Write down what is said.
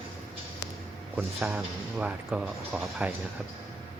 คนสร้างวาดก็ขออภัยนะครับ